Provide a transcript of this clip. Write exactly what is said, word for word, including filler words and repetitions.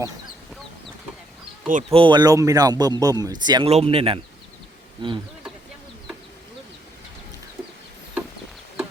โพดโพว่าลมพี่น้องเบิ่มเบิ่มเสียงลมด้วยนั่น อืม